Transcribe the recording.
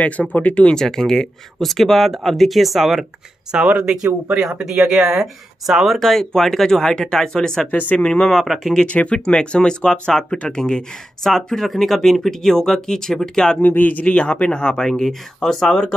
Maximum 42 inch रखेंगे। उसके बाद अब देखिए शावर देखिए ऊपर यहाँ पे दिया गया है। शावर का पॉइंट का जो हाइट है टाइल्स वाले सरफेस से मिनिमम आप रखेंगे 6 फीट, मैक्सिमम इसको आप 7 फीट रखेंगे। 7 फीट रखने का बेनिफिट ये होगा कि 6 फीट के आदमी भी इजीली यहाँ पे नहा पाएंगे। और शावर का